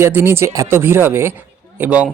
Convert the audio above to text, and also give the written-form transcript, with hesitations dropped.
দিনই যে এত ভিড় হবে এবং।